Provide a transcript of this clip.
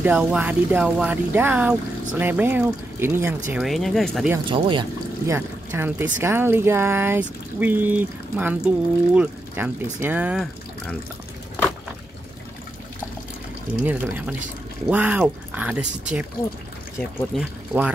Wadidaw, wadidaw, selebeo. Ini yang ceweknya guys, tadi yang cowok ya. Ya, cantik sekali guys. Wih, mantul. Cantiknya mantap. Ini ada apa nih? Wow, ada si cepot. Cepotnya warna.